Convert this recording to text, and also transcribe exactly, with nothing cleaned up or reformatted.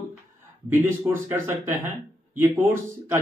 Bleach course कर सकते हैं। ये कोर्स का।